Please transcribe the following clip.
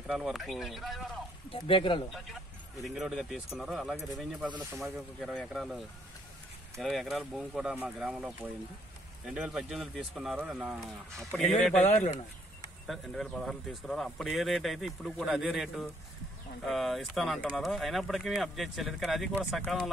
ఎకరాల వరకు 70 ఎకరాలు రింగ్ రోడ్డుగా తీసుకున్నారు. అలాగే రెవెన్యూ పరిధిలో సుమారుగా ఒక 20 ఎకరాల భూమి కూడా మా గ్రామంలో పోయింది. 2018లో తీసుకున్నారు. అప్పుడు ఏ రేట్ 2016లో 2016లో తీసుకున్నారు. అప్పుడు ఏ రేట్ అయితే ఇప్పుడు కూడా అదే రేటు ఇస్తానంటున్నారు. అయినప్పటికీ మేము అబ్జెక్ట్ చేయలేదు. కానీ అది కూడా సకాలంలో.